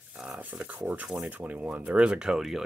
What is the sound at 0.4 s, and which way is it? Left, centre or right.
Speech, right.